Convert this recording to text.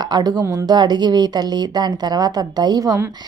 అడుగు ముందు అడుగు వేయి తల్లి, దాని తర్వాత దైవం.